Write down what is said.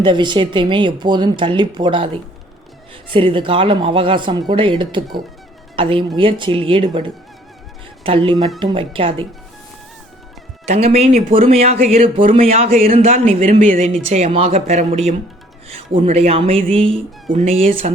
இந்த விஷயத்தையுமே எப்போதும் தள்ளி போடாதே. சிறிது காலம் அவகாசம் கூட எடுத்துக்கோ. அதை முயற்சியில் ஈடுபடு. தள்ளி மட்டும் வைக்காதே. தங்கமே, நீ பொறுமையாக இரு. பொறுமையாக இருந்தால் நீ விரும்பியதை நிச்சயமாக பெற முடியும். உன்னுடைய அமைதி உன்னையே.